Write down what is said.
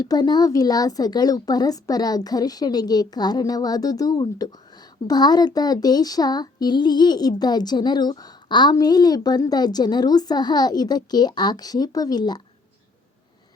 ಕಲ್ಪನಾವಿಲಾಸಗಳು ಪರಸ್ಪರ ಘರ್ಷಣೆಗೆ ಕಾರಣವಾದುದೂ ಉಂಟು. ಭಾರತ ದೇಶ, ಇಲ್ಲಿಯೇ ಇದ್ದ ಜನರು, ಆಮೇಲೆ ಬಂದ ಜನರೂ ಸಹ ಇದಕ್ಕೆ ಆಕ್ಷೇಪವಿಲ್ಲ.